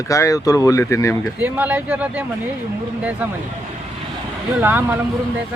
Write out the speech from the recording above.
काय तुला बोलले ते नेमके? ते मला विचारलं, ते म्हणे मुरुम द्यायचा म्हणे. मी म्हणलं, आम्हाला मुरुम द्यायचा.